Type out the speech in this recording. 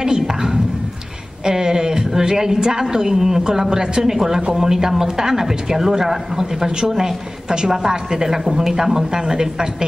Ripa, realizzato in collaborazione con la comunità montana, perché allora Montefalcione faceva parte della comunità montana del